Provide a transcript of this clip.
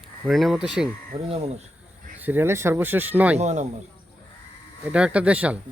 হরিণের মতো সিং। হরিণা মানুষ। সিরিয়ালের সর্বশেষ 9। 9 নম্বর। এটা একটা দেশাল।